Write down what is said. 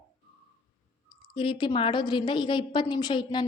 ಈ ರೀತಿ ಮಾಡೋದ್ರಿಂದ ಈಗ 20 ನಿಮಿಷ ಹಿಟ್ಟನ್ನ.